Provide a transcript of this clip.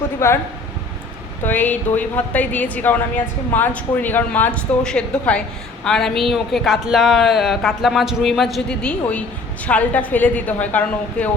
বৃহস্পতিবার তো এই দই ভাতটাই দিয়েছি, কারণ আমি আজকে মাছ করিনি, কারণ মাছ তো সেদ্ধ খায়, আর আমি ওকে কাতলা মাছ রুই মাছ যদি দিই ওই ছালটা ফেলে দিতে হয়, কারণ ওকে।